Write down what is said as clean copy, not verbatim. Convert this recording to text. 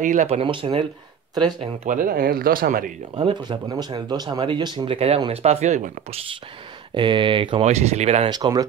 Y la ponemos en el 3, ¿en cuál era? En el 2 amarillo, ¿vale? Pues la ponemos en el 2 amarillo siempre que haya un espacio y bueno, pues como veis, si se liberan escombros.